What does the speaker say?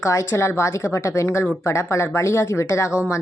காய்ச்சலால் பாதிக்கப்பட்ட பெண்கள் உட்பட பலர் பலியாகி விட்டதாகவும்.